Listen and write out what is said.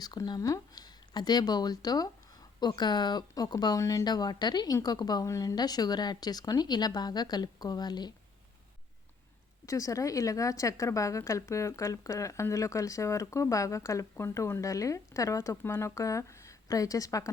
తీసుకున్నాము. అదే బౌల్తో ఒక బౌల్ నిండా వాటర్, ఇంకొక బౌల్ నిండా షుగర్ యాడ్ చేసుకొని ఇలా బాగా కలుపుకోవాలి. చూసారా, ఇలాగా చక్కెర బాగా అందులో కలిసే వరకు బాగా కలుపుకుంటూ ఉండాలి. తర్వాత ఉప్మాను ఒక ఫ్రై చేసి పక్కన.